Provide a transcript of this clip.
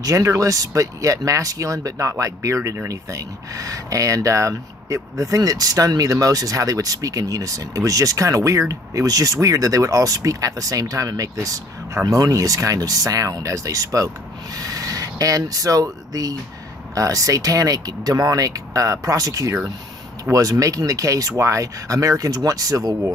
Genderless, but yet masculine, but not like bearded or anything. And the thing that stunned me the most is how they would speak in unison. It was just kind of weird. It was just weird that they would all speak at the same time and make this harmonious kind of sound as they spoke. And so the satanic, demonic prosecutor was making the case why Americans want civil war.